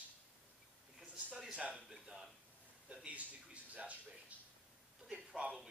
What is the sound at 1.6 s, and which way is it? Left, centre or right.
Speech, right.